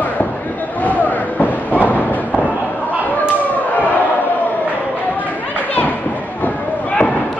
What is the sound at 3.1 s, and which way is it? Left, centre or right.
Chop, left.